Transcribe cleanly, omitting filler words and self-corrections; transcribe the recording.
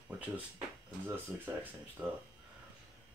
Which is this exact same stuff.